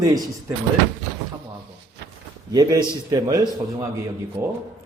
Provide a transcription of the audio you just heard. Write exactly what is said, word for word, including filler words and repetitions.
은혜의 시스템을 사모하고 예배 시스템을 소중하게 여기고.